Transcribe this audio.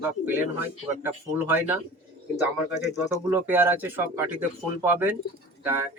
Plane হয়, খুব একটা ফুল হয় না। কিন্তু আমার কাছে যতগুলো পেয়ার আছে সব কাঠিতে ফুল পাবেন। তা।